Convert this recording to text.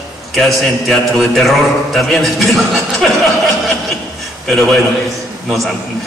Que hacen teatro de terror también. Pero bueno, no.